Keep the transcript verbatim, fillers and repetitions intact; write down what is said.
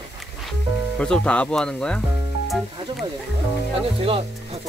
벌써부터 아부하는 거야? 가져가야 되는 거야? 아니요, 제가.